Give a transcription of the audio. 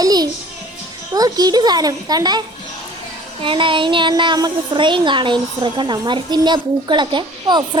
അല്ലേ? ഓ, കിടു സാധനം കണ്ടേ. വേണ്ട, ഇനി വേണ്ട, നമുക്ക് ഫ്രെയിം കാണാം. ഇനി ഫ്രെയിം കണ്ടോ, മരത്തിന്റെ പൂക്കളൊക്കെ. ഓ.